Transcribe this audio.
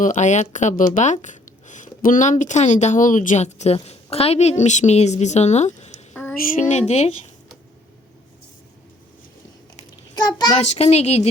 Ayakkabı bak. Bundan bir tane daha olacaktı. Kaybetmiş miyiz biz onu? Şu nedir? Başka ne giydi?